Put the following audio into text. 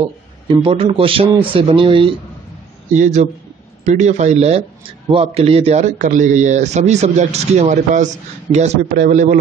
Important question से बनी हुई ये जो PDF file है वो आपके लिए तैयार कर ली गई है। सभी सब्जेक्ट्स की हमारे पास gas paper available.